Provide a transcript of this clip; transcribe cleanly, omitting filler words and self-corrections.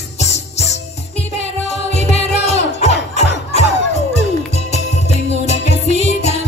Mi perro, mi perro. Tengo una casita.